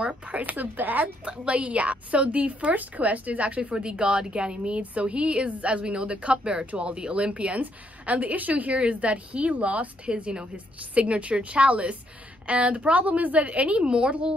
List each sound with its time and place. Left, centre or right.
0.0 s a woman's voice: right
0.4 s speech: right
1.2 s a woman's voice: right